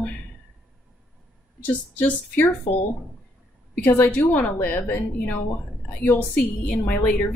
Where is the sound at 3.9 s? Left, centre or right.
Left.